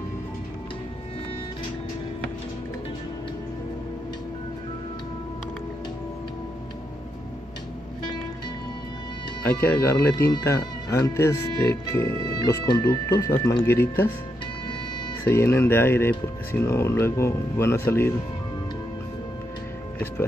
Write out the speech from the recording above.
Hay que agregarle tinta antes de que los conductos, las mangueritas, se llenen de aire, porque si no luego van a salir.